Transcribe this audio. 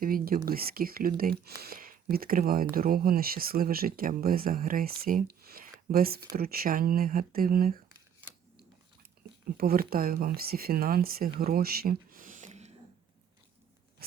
Відео, близьких людей. Відкриваю дорогу на щасливе життя без агресії, без втручань негативних. Повертаю вам всі фінанси, гроші.